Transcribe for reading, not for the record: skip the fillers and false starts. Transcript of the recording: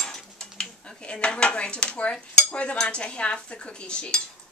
Okay, and then we're going to pour them onto half the cookie sheet.